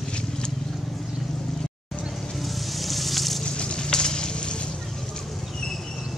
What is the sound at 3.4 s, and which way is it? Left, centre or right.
Fire, left.